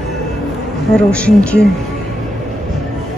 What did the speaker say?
Хорошенькие.